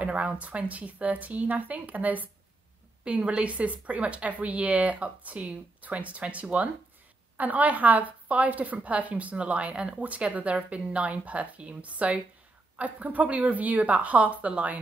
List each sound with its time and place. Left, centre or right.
0.0 s a woman's voice: right